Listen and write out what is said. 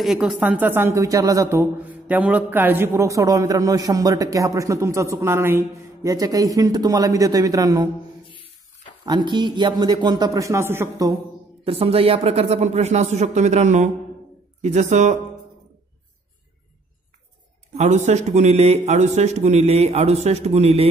एकक स्थानचाच अंक विचारला जातो, त्यामुळं काळजीपूर्वक सोडवा मित्रांनो, 100% हा प्रश्न तुमचा चुकणार नाही. याच्या काही हिंट तुम्हाला मी देतोय मित्रांनो. आणखी यामध्ये कोणता प्रश्न असू शकतो, तर समजा या प्रकारचा पण प्रश्न असू शकतो मित्रांनो, की जसं 68 गुणिले 68 गुणिले 68 गुणिले.